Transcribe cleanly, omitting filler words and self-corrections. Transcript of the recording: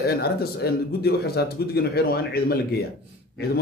Arrintaas guddiga u xilsaartay, guddigan waxay waa in ciidamo la geeyaa.